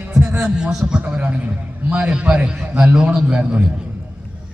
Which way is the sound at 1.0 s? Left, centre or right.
Right.